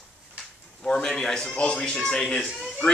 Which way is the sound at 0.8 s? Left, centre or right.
Centre.